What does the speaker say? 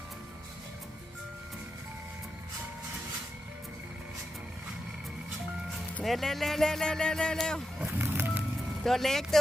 เร็วเร็วเร็วเร็วเร็วเร็วเร็วเร็ว ตัวเล็กตัว